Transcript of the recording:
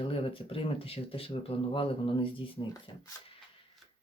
Але ви це приймете, що те, що ви планували, воно не здійсниться.